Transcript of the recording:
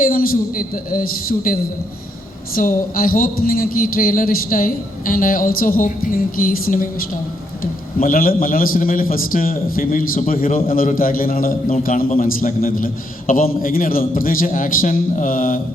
ചെയ്താണ് ഷൂട്ട് ചെയ്തത്. So I hope നിങ്ങൾക്ക് ഈ ട്രെയിലർ ഇഷ്ടമായി, and I also hope നിങ്ങൾക്ക് ഈ സിനിമയും ഇഷ്ടമാവും. മലയാള സിനിമയിലെ first female super hero എന്നൊരു ടാഗ് ലൈനാണ് നമ്മൾ കാണുമ്പോൾ മനസ്സിലാക്കുന്നത് ഇതിൽ. അപ്പം എങ്ങനെയായിരുന്നു, പ്രത്യേകിച്ച് ആക്ഷൻ?